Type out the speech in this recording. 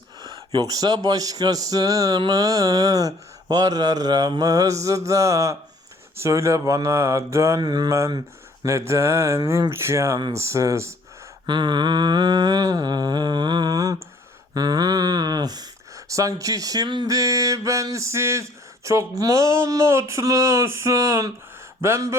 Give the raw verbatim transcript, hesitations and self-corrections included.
Yoksa başkası mı var aramızda? Söyle bana dönmen neden imkansız? Hmm, hmm. Sanki şimdi bensiz çok mu mutlusun? Ben